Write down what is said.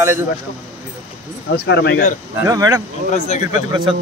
నమస్కారం అయ్యగారు. మేడం తిరుపతి ప్రసాద్.